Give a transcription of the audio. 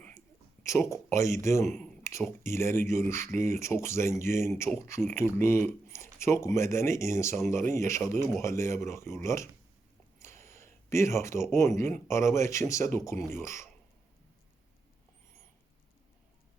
Çok aydın, çok ileri görüşlü, çok zengin, çok kültürlü, çok medeni insanların yaşadığı mahalleye bırakıyorlar. Bir hafta 10 gün arabaya kimse dokunmuyor.